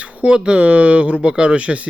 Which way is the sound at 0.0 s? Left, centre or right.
Right.